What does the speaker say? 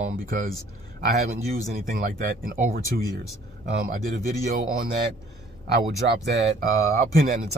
Because I haven't used anything like that in over 2 years. I did a video on that. I will drop that. I'll pin that in the